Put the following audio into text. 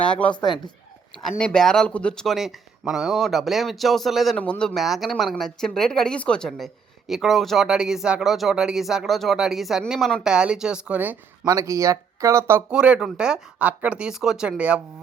మేకలు వస్తాయండి. అన్ని బేరాలు కుదుర్చుకొని మనం డబ్బులు ఏమి ఇచ్చే అవసరం లేదండి. ముందు మేకని మనకు నచ్చిన రేటుకి అడిగేసుకోవచ్చండి. ఇక్కడ ఒక చోట అడిగేసి, అక్కడో చోట అడిగేసి, అక్కడో చోట అడిగేసి అన్నీ మనం టాలీ చేసుకొని మనకి ఎక్కడ తక్కువ రేటు ఉంటే అక్కడ తీసుకోవచ్చండి.